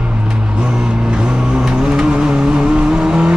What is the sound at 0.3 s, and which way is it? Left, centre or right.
Vehicle, right.